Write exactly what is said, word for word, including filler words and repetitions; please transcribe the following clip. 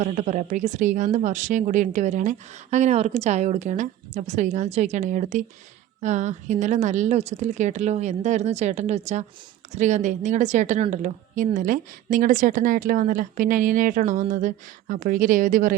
പറഞ്ഞിട്ട് പറയാം. അപ്പോഴേക്ക് ശ്രീകാന്തും വർഷയും കൂടി എണീറ്റ് വരികയാണ്. അങ്ങനെ അവർക്കും ചായ കൊടുക്കുകയാണ്. അപ്പോൾ ശ്രീകാന്ത് ചോദിക്കുകയാണ്, ഏടത്തി ഇന്നലെ നല്ല ഉച്ചത്തിൽ കേട്ടല്ലോ, എന്തായിരുന്നു ചേട്ടന്റെ ഒച്ച? ശ്രീകാന്തേ, നിങ്ങളുടെ ചേട്ടനുണ്ടല്ലോ, ഇന്നലെ നിങ്ങളുടെ ചേട്ടനായിട്ടല്ലേ വന്നല്ലോ, പിന്നെ അനിയനായിട്ടാണോ വന്നത്? അപ്പോഴേക്ക് രേവതി പറയും.